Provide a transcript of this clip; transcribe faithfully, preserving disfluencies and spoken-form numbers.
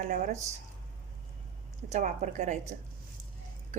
आल्यावरच त्याचा वापर करायचा.